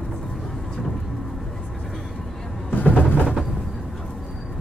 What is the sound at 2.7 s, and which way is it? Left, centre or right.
Music, left.